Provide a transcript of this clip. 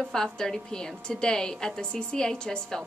5:30 p.m. today at the CCHS Field.